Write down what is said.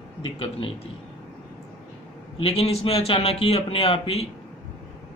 दिक्कत नहीं थी। लेकिन इसमें अचानक ही अपने आप ही।